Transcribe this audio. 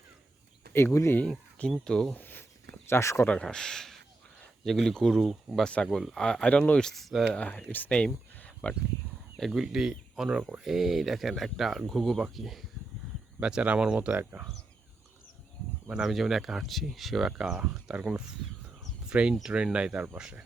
এগুলি কিন্তু চাষ করা ঘাস, যেগুলি গরু বা ছাগল, I don't know its name, but এগুলি অন্যরকম। এই দেখেন একটা ঘুঘু পাখি, বেচারা আমার মতো একা, মানে আমি যেমন একা হাঁটছি সেও একা, তার কোনো ফ্রেন্ড ট্রেন্ড নাই তার পাশে।